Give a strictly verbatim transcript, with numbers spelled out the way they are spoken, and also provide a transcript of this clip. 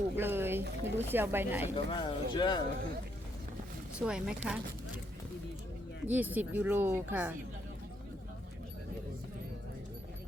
กเลย ไม่รู้เซียวใบไหน สวยไหมคะ ยี่สิบยูโรค่ะ